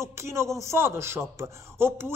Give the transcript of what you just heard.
Trucchino con Photoshop, oppure.